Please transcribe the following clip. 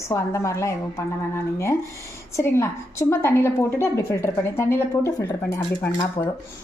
So அந்த மாதிரிலாம் எதுவும் பண்ண வேணாம் நீங்கள், சரிங்களா? சும்மா தண்ணியில் போட்டுட்டு அப்படி ஃபில்டர் பண்ணி, தண்ணியில் போட்டு ஃபில்டர் பண்ணி அப்படி பண்ணால் போதும்.